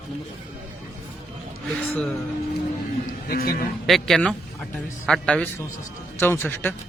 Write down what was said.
91. 91. 28. 28. 64. 64.